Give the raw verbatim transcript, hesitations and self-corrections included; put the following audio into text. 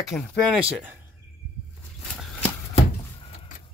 And finish it.